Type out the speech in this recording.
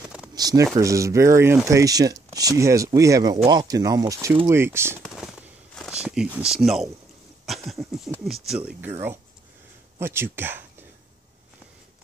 Snickers is very impatient. We haven't walked in almost 2 weeks. She's eating snow. You silly girl. What you got?